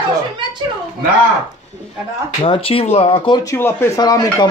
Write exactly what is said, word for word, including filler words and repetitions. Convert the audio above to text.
Na. Na čivla, akor čivla pesarame.